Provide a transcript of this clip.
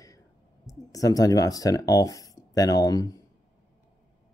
Sometimes you might have to turn it off, then on.